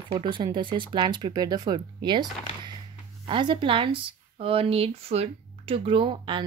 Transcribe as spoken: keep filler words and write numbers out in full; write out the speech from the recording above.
Photosynthesis, plants prepare the food. Yes, as the plants uh, need food to grow and